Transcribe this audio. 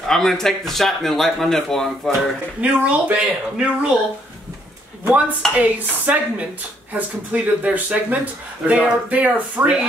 I'm going to take the shot and then light my nipple on fire. New rule. Bam. New rule. Once a segment has completed their segment, they are free.